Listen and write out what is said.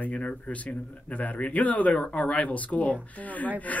University of Nevada, Reno, even though they're our rival school. Yeah, they're our rival.